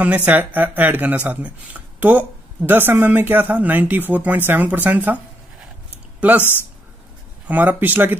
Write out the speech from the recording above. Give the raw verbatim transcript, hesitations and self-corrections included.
हमने ऐड करना साथ में। तो दस एम एम में क्या था, ninety four point seven percent था, प्लस हमारा पिछला कितना।